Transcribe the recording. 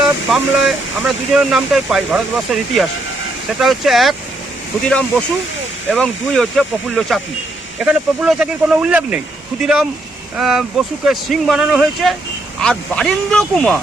মামলায় আমরা দুজনের নামটাই পাই ভারতবর্ষের ইতিহাসে, সেটা হচ্ছে এক ক্ষুদিরাম বসু এবং দুই হচ্ছে প্রফুল্ল চাকি। এখানে প্রফুল্ল চাকির কোনো উল্লেখ নেই। ক্ষুদিরাম বসুকে সিং বানানো হয়েছে, আর বারীন্দ্র কুমার।